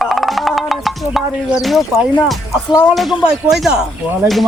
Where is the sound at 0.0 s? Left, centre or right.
Centre.